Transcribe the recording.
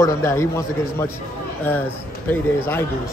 On that. He wants to get as much as payday as I do.